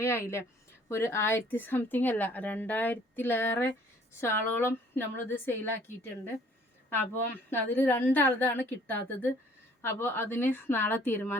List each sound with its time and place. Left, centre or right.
0.0 s a woman's voice: centre
7.5 s a woman's voice: centre